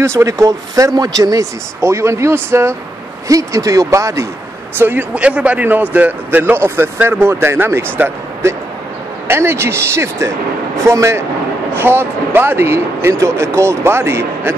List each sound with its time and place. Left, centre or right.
0.0 s speech: right
1.8 s speech: right
3.3 s speech: right
4.7 s a man's voice: right
5.1 s a man's voice: centre; by 14.5 s right